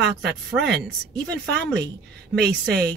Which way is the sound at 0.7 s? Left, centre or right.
Centre.